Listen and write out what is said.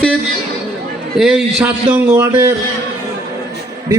এই 7 নং ওয়ার্ডের।